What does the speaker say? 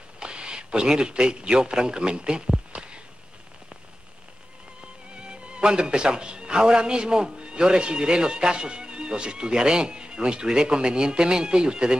Pues mire usted, yo francamente... ¿Cuándo empezamos? Ahora mismo yo recibiré los casos, los estudiaré, lo instruiré convenientemente y usted.